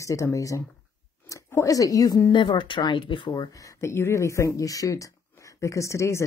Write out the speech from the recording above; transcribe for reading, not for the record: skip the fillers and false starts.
Tasted amazing. What is it you've never tried before that you really think you should? Because today's